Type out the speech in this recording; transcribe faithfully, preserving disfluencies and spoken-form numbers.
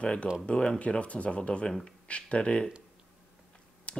Byłem kierowcą zawodowym cztery.